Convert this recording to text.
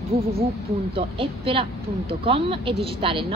www.eppela.com e digitare il